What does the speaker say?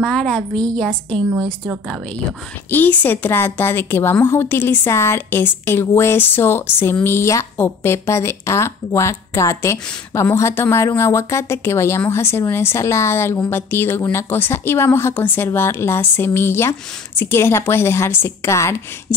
Maravillas en nuestro cabello. Y se trata de que vamos a utilizar es el hueso, semilla o pepa de aguacate. Vamos a tomar un aguacate que vayamos a hacer una ensalada, algún batido, alguna cosa, y vamos a conservar la semilla. Si quieres la puedes dejar secar.